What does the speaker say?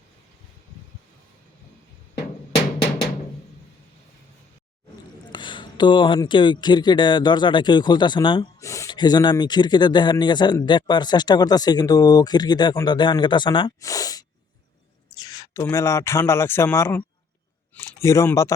তো এখন কেউ খিড়কিটা দরজাটা কেউ খুলতেছে না, সেই জন্য আমি খিড়কিতে দেখার নিয়ে গেছে দেখবার চেষ্টা করতেছি, কিন্তু খিড়কিতে এখন তো দেখান গেতেছে না। তো মেলা ঠান্ডা লাগছে আমার, এরম বাতাস।